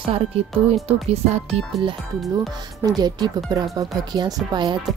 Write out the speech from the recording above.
Besar gitu, itu bisa dibelah dulu menjadi beberapa bagian supaya